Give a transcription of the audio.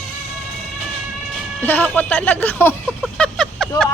Wala ako talaga. So,